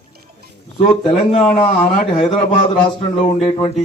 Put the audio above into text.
so Telangana ఆనాటి హైదరాబాద్ రాష్ట్రంలో ఉండేటువంటి